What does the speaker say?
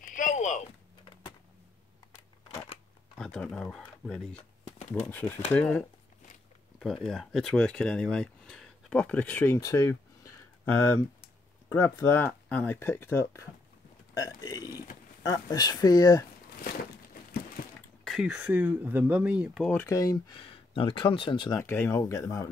Solo. I don't know really what I'm supposed to do with it, but yeah, it's working anyway. It's Bop It Extreme 2. Grabbed that, and I picked up a Atmosfear Khufu the Mummy board game. Now the contents of that game, I won't get them out.